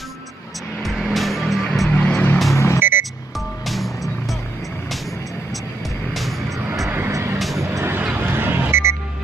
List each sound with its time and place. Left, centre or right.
0.8 s music: centre
1.9 s music: centre
2.5 s music: left
3.3 s music: centre
6.1 s music: centre
7.1 s vehicle: right
7.9 s a sound: right